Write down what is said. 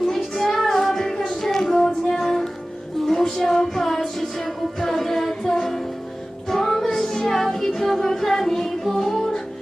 Nie chciałaby każdego dnia musiał patrzeć, jak upada tak. Pomyśl, jaki to był dla niej ból.